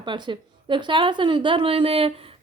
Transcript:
પાડશે. એક શાળા છે ને, દર મહિને.